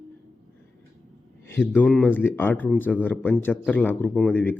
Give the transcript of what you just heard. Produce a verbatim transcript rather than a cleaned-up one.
हे दोन मजली आठ रूमचं घर पंच्याहत्तर लाख रुपयामध्ये विक.